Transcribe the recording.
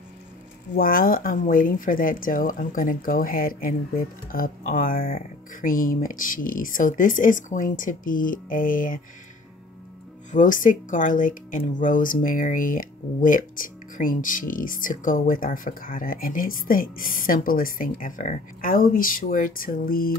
While I'm waiting for that dough, I'm going to go ahead and whip up our cream cheese. So this is going to be a roasted garlic and rosemary whipped cream cheese to go with our focaccia, and it's the simplest thing ever. I will be sure to leave